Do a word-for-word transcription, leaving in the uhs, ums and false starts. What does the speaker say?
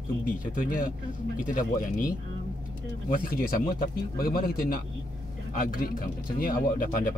Ke B. Contohnya kita dah buat yang ni, masih kerja sama, tapi bagaimana kita nak upgrade kan? Contohnya awak dah pandai.